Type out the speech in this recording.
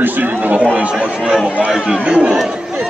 Receiving for the Hornets, number 12, Elijah Newell.